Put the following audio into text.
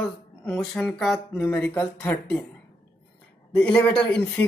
Motion का numerical 13। The elevator in.